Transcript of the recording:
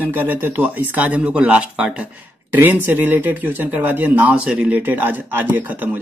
कर रहे थे, तो इसका आज हम लोग को लास्ट पार्ट है। ट्रेन से रिलेटेड क्वेश्चन करवा दिए, नाव से रिलेटेड आज ये खत्म हो।